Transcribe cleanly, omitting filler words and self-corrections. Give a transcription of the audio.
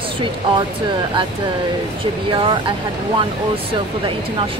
Street art at JBR. I had one also for the International.